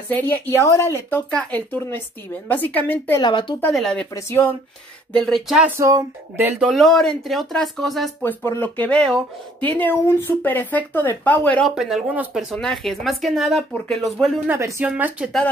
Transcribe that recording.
Serie y ahora le toca el turno a Steven. Básicamente la batuta de la depresión, del rechazo, del dolor, entre otras cosas, pues por lo que veo, tiene un super efecto de power up en algunos personajes, más que nada porque los vuelve una versión más chetada.